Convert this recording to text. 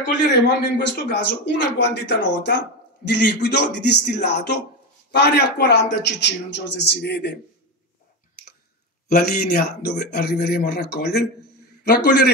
Raccoglieremo anche in questo caso una quantità nota di liquido, di distillato, pari a 40 cc. Non so se si vede la linea dove arriveremo a raccogliere. Raccoglieremo.